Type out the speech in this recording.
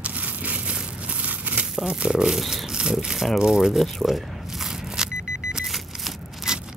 I thought it was kind of over this way.